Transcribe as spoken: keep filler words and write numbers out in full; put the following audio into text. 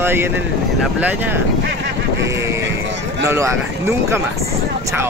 Ahí en, el, en la playa, eh, no lo hagas nunca más. Chao.